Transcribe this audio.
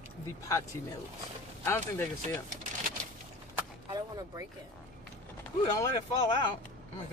The potty milk. I don't think they can see it. I don't want to break it. Ooh, don't let it fall out. Oh my